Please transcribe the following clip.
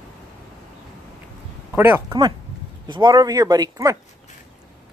Cordell, come on. There's water over here, buddy. Come on.